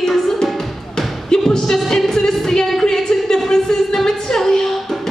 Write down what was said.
You pushed us into the sea and created differences, let me tell you.